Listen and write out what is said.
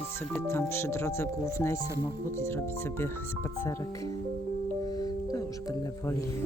Sobie tam przy drodze głównej samochód i zrobić sobie spacerek. To już wedle woli.